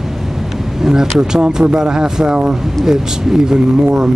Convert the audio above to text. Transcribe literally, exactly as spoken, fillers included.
And after it's on for about a half hour, it's even more.